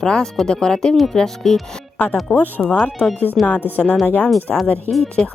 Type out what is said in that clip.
праску, декоративні пляшки. А також варто дізнатися на наявність алергії чи